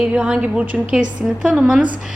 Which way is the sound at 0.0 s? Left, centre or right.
Centre.